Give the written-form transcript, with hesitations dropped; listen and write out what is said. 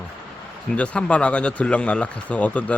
진짜 산바나가 이제 들락날락해서 어떤 때.